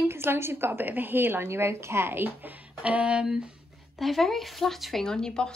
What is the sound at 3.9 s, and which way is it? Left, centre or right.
Speech, centre.